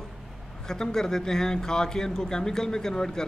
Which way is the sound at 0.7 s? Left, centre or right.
Centre.